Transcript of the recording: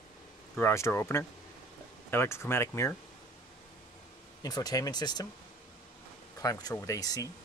Garage door opener, electrochromatic mirror, infotainment system, climate control with AC.